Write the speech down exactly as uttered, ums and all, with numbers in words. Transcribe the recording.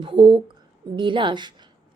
ভোগ বিলাস।